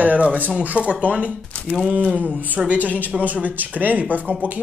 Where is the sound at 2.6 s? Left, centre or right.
Centre.